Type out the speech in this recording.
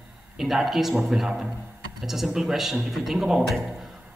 In that case, what will happen? It's a simple question. If you think about it,